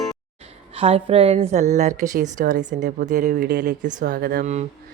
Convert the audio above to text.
Hi friends, എല്ലാവർക്കും she സ്റ്റോറീസിന്റെ പുതിയൊരു വീഡിയോയിലേക്ക് സ്വാഗതം.